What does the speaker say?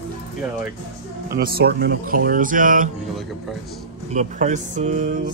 Yeah, like an assortment of colors, yeah. You look at price. The prices.